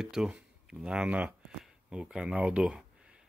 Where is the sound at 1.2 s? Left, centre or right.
Centre.